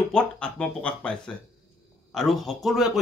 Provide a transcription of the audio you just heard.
ৰূপত আত্মপ্ৰকাশ পাইছে। আৰু সকলোৱে।